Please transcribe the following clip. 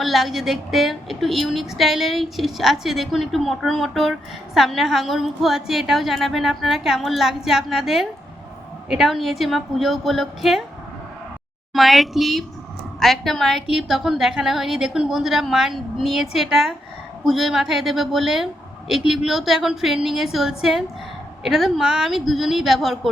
লাগছে দেখতে, একটু ইউনিক স্টাইলেরই আছে। দেখুন একটু মোটর মোটর, সামনে হাঙর মুখও আছে। এটাও জানাবেন আপনারা কেমন লাগছে আপনাদের। এটাও নিয়েছে মা পুজো উপলক্ষে। মায়ের ক্লিপ, আর একটা মায়ের ক্লিপ তখন দেখানো হয়নি। দেখুন বন্ধুরা, মা নিয়েছে এটা পুজোয় মাথায় দেবে বলে। এই ক্লিপগুলোও তো এখন ট্রেন্ডিংয়ে চলছে। এটা তো মা আমি দুজনেই ব্যবহার করব।